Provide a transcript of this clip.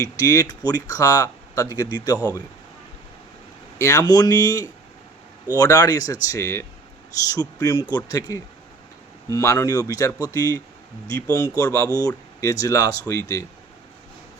TET পরীক্ষা তাদেরকে দিতে হবে। এমনই অর্ডার এসেছে সুপ্রিম কোর্ট থেকে মাননীয় বিচারপতি দীপঙ্কর বাবুর এজলাস হইতে।